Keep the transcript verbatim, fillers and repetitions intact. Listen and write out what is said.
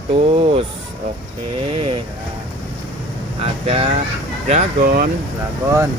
Oke. Ada Dragon. Dragon.